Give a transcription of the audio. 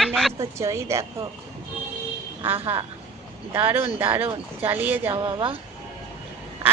Dance করছে, ওই দেখো। আহা, দারুণ দারুণ, চালিয়ে যাও বাবা।